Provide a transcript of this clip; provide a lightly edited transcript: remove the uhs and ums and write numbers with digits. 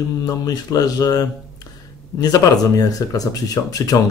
No myślę, że nie za bardzo mnie Ekstraklasa przyciąga.